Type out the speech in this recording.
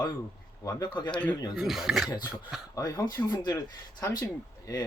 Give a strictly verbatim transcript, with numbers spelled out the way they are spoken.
아유, 완벽하게 하려면 연습을 많이 해야죠. 아, 형님분들은 삼십, 예.